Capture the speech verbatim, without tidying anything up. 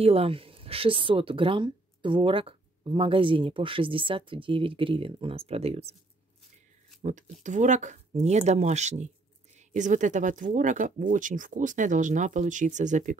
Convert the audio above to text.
Купила шестьсот грамм творог в магазине по шестьдесят девять гривен у нас продаются. Вот творог не домашний. Из вот этого творога очень вкусная должна получиться запеканка.